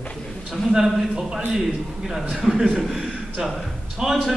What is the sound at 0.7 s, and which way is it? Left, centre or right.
A man's voice, centre.